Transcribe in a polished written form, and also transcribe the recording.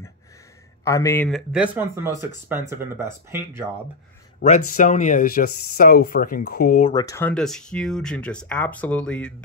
I mean, this one's the most expensive and the best paint job. Red Sonja is just so freaking cool. Rotunda's huge and just absolutely,